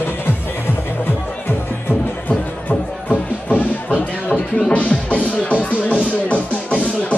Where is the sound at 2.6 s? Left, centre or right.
Left.